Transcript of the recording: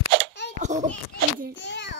Oh, you did.